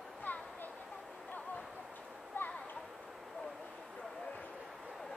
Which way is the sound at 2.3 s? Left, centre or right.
Left.